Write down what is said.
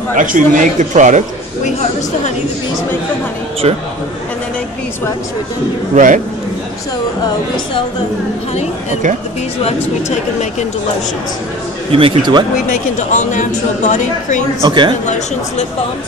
Actually make the product. We harvest the honey, the bees make the honey. Sure. And they make beeswax right down here. Right. So we sell the honey, and the beeswax we take and make into lotions. You make into what? We make into all natural body creams and lotions, lip balms.